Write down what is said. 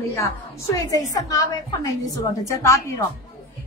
လေးကရွှေချိန်15ပဲ9ရွေးဆိုတော့တစ်ချက်သားပြည့်တော့။